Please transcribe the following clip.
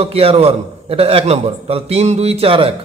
কেয়ারওয়ার্ন, এটা 1 নম্বর। তাহলে 3 2 4 1।